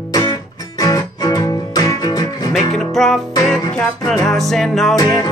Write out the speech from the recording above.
Making a profit, capitalizing on it.